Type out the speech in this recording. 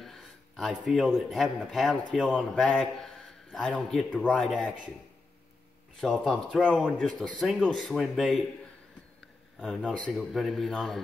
I feel that having a paddle tail on the back, I don't get the right action. So if I'm throwing just a single swim bait, not a single, but I mean on a